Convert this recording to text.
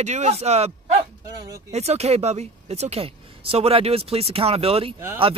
Do is, Hold on, Rocky. It's okay, Bubby. It's okay. So what I do is police accountability. Yeah.